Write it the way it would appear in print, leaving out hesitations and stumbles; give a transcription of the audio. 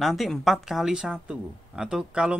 Nanti 4 kali 1. Atau kalau